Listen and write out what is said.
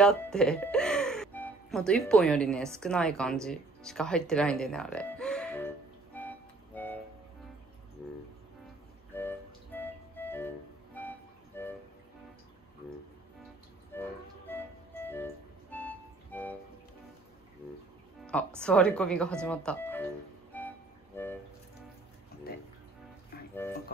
あって、あと1本よりね少ない感じしか入ってないんでね、あれ。あ、座り込みが始まった。待って。はい。